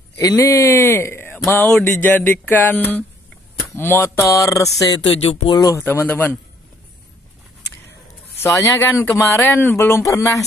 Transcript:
Ini mau dijadikan motor C70 teman-teman. Soalnya kan kemarin belum pernah.